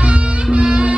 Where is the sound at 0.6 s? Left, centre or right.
Right.